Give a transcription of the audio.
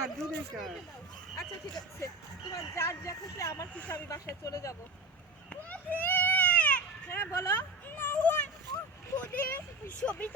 আচ্ছা ঠিক আছে, তোমার যার যা খুশি আমার খুশি, আমি বাসায় চলে যাব। হ্যাঁ বলো। ছবি।